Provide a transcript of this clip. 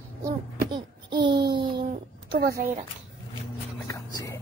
Y tú vas a ir aquí. Me cansé.